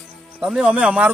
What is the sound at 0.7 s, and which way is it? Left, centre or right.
Speech, right.